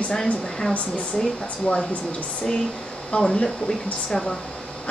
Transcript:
Zones of the house and the sea. That's why he's Middle Sea. Oh, and look what we can discover.